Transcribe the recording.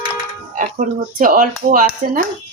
এখন হচ্ছে অল্প আছে না।